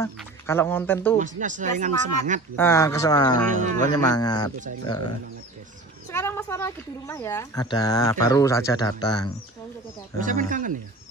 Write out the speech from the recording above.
Kalau ngonten tuh Maksudnya saingan semangat gitu. Ah, kesemangat, penyemangat. Itu saingan semangat, guys. Sekarang Mas Wara lagi di rumah ya? Ada, baru saja datang. Baru saja datang. Mas sampean kangen ya?